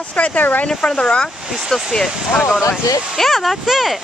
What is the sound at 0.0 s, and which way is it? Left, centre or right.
Speech, left.